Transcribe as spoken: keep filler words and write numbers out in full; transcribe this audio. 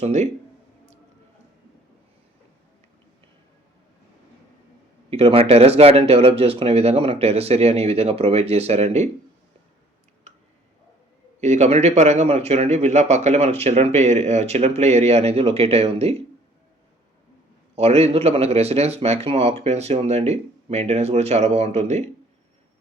ఉంది. ఇక్కడ మన terrace garden develop చేసుకునే విధంగా మనకు టెర్రస్ ఏరియాని ఈ విధంగా ప్రొవైడ్ చేశారండి. ఇది కమ్యూనిటీ పరంగా మనకు చూడండి, విల్లా పక్కనే మనకు children play area children play area అనేది లొకేట్ అయి ఉంది. ఆల్రెడీ ఇందులో మనకు residence maximum occupancy ఉందండి. మెయింటెనెన్స్ కూడా చాలా బాగుంటుంది.